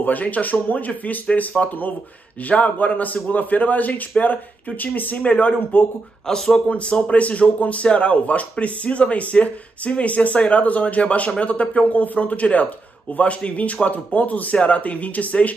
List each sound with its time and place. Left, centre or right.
0.0 s speech: left
6.2 s speech: centre
6.7 s speech: centre